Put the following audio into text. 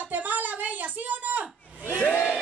Guatemala bella, ¿sí o no? ¡Sí!